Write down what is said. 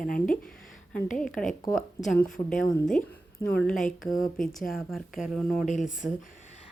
అండి. అంటే ఇక్కడ ఎక్కువ జంక్ ఫుడ్డే ఉంది. Like pizza, burger, noodles.